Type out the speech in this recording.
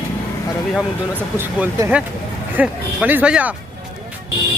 और अभी हम उन दोनों से कुछ बोलते हैं। मनीष भैया।